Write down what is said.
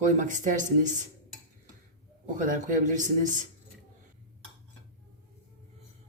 Koymak isterseniz o kadar koyabilirsiniz.